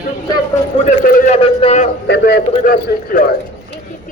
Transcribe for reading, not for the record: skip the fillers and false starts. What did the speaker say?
চুপচাপ মুখ বুজে চলে যাবেন না, তাতে অসুবিধার সৃষ্টি হয়।